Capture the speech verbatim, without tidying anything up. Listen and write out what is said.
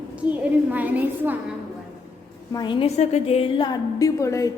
എനിക്ക് ഒരു മയണൈസ് വാങ്ങാൻ പോവാണ്. മൈനസൊക്കെ ജയിലിൽ അടിപൊളിയായിട്ട്.